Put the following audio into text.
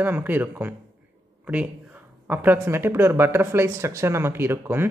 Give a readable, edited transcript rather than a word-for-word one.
நமக்கு இருக்கும். இப்படி அப்ராக்சிமேட்டாக இப்படி ஒரு பட்டர்ஃப்ளை ஸ்ட்ரக்சர் நமக்கு இருக்கும்.